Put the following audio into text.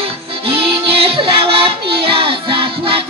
I nie brałam ja zapłakana.